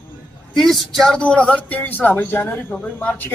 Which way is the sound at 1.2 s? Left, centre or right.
Centre.